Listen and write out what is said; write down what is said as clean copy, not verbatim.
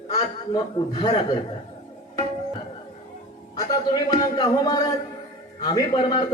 आत्म उद्धाराकरिता. आता तुम्ही म्हणाल का हो महाराज, आम्ही परमार्थ.